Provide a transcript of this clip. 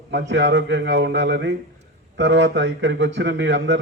మంచి ఆరోగ్యంగా ఉండాలని, తర్వాత ఇక్కడికి వచ్చిన మీ అందరు.